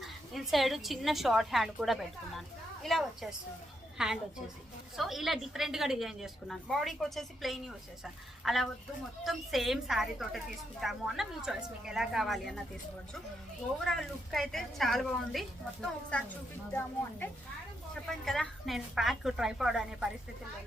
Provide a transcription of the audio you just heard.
Inside చిన్న short hand కూడా పెట్టుకున్నాను. ఇలా వచ్చేస్తుంది హ్యాండ్ వచ్చేసి. సో ఇలా డిఫరెంట్గా డిజైన్ చేసుకున్నాను. బాడీకి వచ్చేసి ప్లెయిన్ యూస్ చేశాను. అలా వద్దు, మొత్తం సేమ్ శారీ తోటే తీసుకుంటాము అన్న మీ చాయిస్, మీకు ఎలా కావాలి అన్న తీసుకోవచ్చు. ఓవరాల్ లుక్ అయితే చాలా బాగుంది. మొత్తం ఒకసారి చూపిద్దాము అంటే చెప్పాను కదా, నేను ప్యాక్ ట్రైపాడ్ అనే పరిస్థితుల్లో.